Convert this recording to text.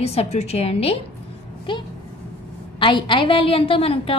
Substitute చేయండి. Okay, I value ఎంత మనం?